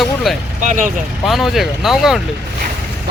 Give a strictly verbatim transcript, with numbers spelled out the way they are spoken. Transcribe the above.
कुठला आहे? पानावचा. पानवचे का? नाव काय म्हटले?